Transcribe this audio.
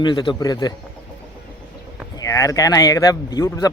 मिळतं तोपर्यंत. यार काय नाही, एकदा यूट्यूबचा.